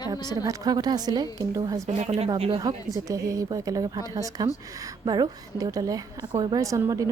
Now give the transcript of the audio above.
তাৰপিছতে ভাত খোৱাৰ কথা আছিলে, কিন্তু হাজবেণ্ডে ক'লে বাবলু আহক, যেতিয়া সি আহিব একেলগে ভাত এসাঁজ খাম। বাৰু, দেউতালৈ আকৌ এবাৰ জন্মদিনৰ।